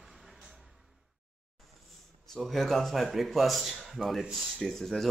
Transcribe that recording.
So here comes my breakfast. Now let's taste this.